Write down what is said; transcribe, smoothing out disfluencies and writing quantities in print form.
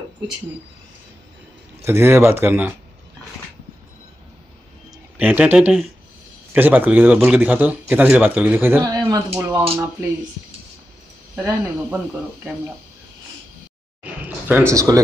कुछ नहीं। तो धीरे धीरे बात करना। टे टे टे टे कैसे बात करोगे? देखो, बोल के दिखा तो, कितना धीरे बात करोगे? देखो इधर। अरे मत बुलवाओ ना प्लीज, रहने दो, बंद करो कैमरा। फ्रेंड्स इसको ले।